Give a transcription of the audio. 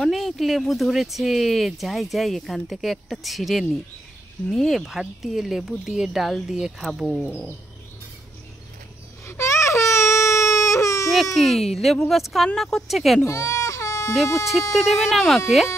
অনেক লেবু ধরেছে, যাই যাই এখান থেকে একটা ছিঁড়ে নি, নিয়ে ভাত দিয়ে লেবু দিয়ে ডাল দিয়ে খাবো। এ কি, লেবু গাছ কান্না করছে কেন? লেবু ছিঁড়তে দেবে না আমাকে?